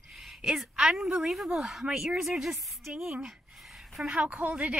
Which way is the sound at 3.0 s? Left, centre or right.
Centre.